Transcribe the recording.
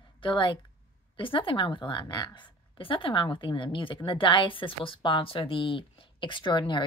They're like, there's nothing wrong with the Latin Mass. There's nothing wrong with even the music. And the diocese will sponsor the extraordinary.